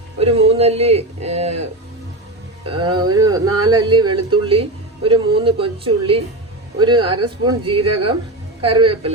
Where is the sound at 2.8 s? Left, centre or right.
Centre.